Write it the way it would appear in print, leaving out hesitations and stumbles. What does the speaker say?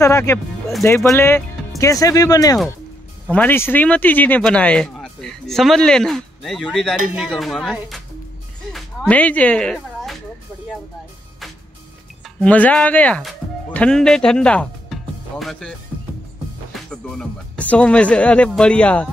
तरह के दही भल्ले कैसे भी बने हो, हमारी श्रीमती जी ने बनाए, हाँ, तो समझ लेना। नहीं, झूठी तारीफ नहीं करूंगा मैं। मजा आ गया, ठंडे ठंडा। 100 में से 102 नंबर। 100 में से, अरे बढ़िया।